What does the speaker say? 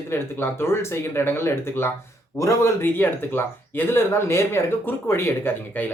எடுத்துக்கலாம், தொழில் செய்கின்ற இடங்கள்ல எடுத்துக்கலாம், உறவுகள் ரீதியாக எடுத்துக்கலாம். எதுல இருந்தாலும் நேர்மையா இருக்க, குறுக்கு வழி எடுக்காதீங்க கையில.